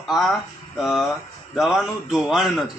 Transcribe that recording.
આ દવાનું ધોવાણ નથી.